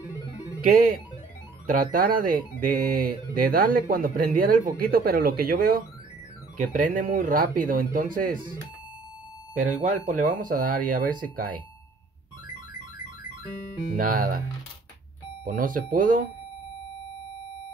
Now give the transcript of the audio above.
que tratara de darle cuando prendiera el foquito, pero lo que yo veo que prende muy rápido, entonces, pero igual pues le vamos a dar y a ver si cae. Nada, pues no se pudo.